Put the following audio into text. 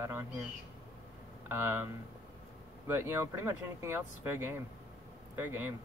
That on here. But, you know, pretty much anything else is fair game. Fair game.